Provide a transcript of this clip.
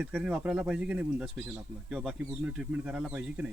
शेतकऱ्यांनी वापरायला पाहिजे की नाही बुंदा स्पेशल आपलं, किंवा बाकी पूर्ण ट्रीटमेंट करायला पाहिजे की नाही?